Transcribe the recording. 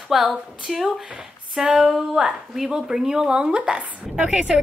12 to, so we will bring you along with us. Okay, so